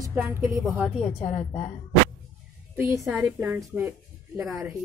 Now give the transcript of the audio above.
Plant के लिए बहुत ही अच्छा रहता है। तो ये सारे प्लांट्स मैं लगा रही।